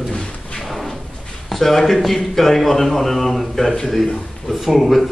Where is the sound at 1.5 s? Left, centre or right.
Centre.